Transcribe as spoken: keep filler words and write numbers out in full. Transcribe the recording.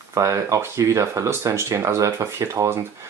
weil auch hier wieder Verluste entstehen, also etwa viertausend.